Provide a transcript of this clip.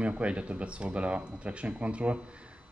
Akkor egyre többet szól bele a traction control.